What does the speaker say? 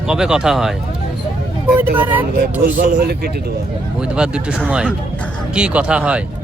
কবে কথা হয়? একটা কথা বলি ভাই, ভুলভাল হলে কেটে দেবো। বুধবার 2টোর সময় কি কথা হয়?